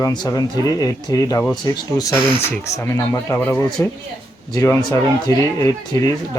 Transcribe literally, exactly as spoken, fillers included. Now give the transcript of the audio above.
One seven three eight three double six two seven six. আমি নাম্বারটা আবারও বলছি, zero one seven three eight three.